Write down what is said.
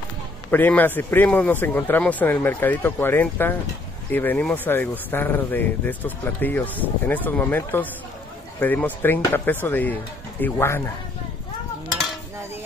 Primas y primos, nos encontramos en el Mercadito 40 y venimos a degustar de estos platillos. En estos momentos pedimos 30 pesos de iguana.